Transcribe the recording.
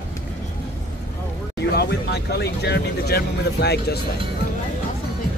You are with my colleague Jeremy, the gentleman with the flag just there.